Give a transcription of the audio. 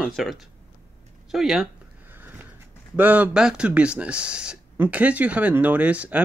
Concert. So yeah. But back to business. In case you haven't noticed, I've